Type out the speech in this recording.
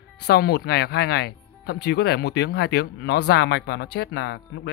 Sau một ngày hoặc 2 ngày, thậm chí có thể 1 tiếng, 2 tiếng, nó già mạch và nó chết, là lúc đấy.